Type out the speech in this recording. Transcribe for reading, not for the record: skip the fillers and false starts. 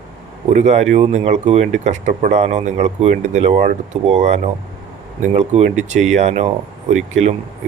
ഒരു കാര്യവും നിങ്ങൾക്ക് വേണ്ടി കഷ്ടപ്പെടാനോ നിങ്ങൾക്ക് വേണ്ടി നിലപാടെടുത്തു പോകാനോ നിങ്ങൾക്ക് വേണ്ടി ചെയ്യാനോ ഒരിക്കലും.